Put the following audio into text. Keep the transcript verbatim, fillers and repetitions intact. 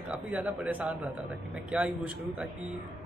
काफ़ी ज़्यादा परेशान रहता था कि मैं क्या यूज़ करूँ ताकि।